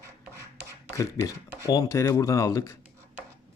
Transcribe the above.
41. 10 TL buradan aldık.